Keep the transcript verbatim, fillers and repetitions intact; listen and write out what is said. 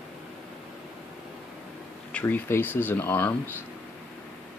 Tree faces and arms.